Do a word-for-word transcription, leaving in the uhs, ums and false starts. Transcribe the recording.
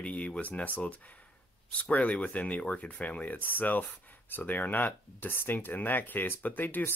Was nestled squarely within the orchid family itself, so they are not distinct in that case, but they do